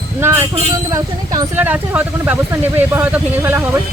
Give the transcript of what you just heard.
না, এখনো পর্যন্ত ব্যবস্থা নেই। কাউন্সিলর আছে, হয়তো কোনো ব্যবস্থা নেবে, এরপর হয়তো ভেঙে ফেলা হবে।